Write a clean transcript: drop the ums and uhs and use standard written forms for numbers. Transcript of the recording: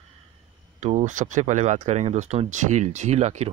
तो सबसे पहले बात करेंगे दोस्तों झील। झील आखिर।